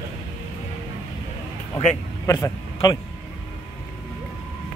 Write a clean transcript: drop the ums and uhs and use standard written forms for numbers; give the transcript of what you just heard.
Ok, perfetto. Come.